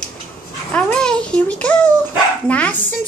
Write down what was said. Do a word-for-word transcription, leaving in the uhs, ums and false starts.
All right, here we go. Nice and